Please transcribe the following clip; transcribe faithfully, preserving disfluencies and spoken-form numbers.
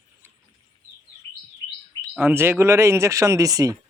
যেগুলোরে injection দিছি।